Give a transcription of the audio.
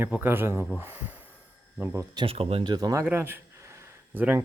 Nie pokażę, no bo ciężko będzie to nagrać z ręką.